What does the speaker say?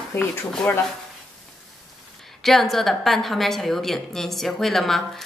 可以出锅了。这样做的半透面小油饼，您学会了吗？